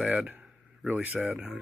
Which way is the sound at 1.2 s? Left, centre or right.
Centre.